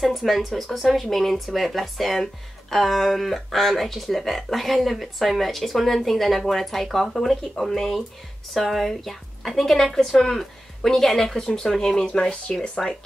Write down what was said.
Sentimental, it's got so much meaning to it, bless him. And I just love it. Like, I love it so much. It's one of them things I never want to take off. I want to keep on me. So yeah, I think a necklace from, when you get a necklace from someone who means most to you, it's like,